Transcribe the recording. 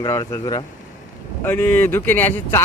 डोंगरावरचा झुरा आणि धुकेने अशी.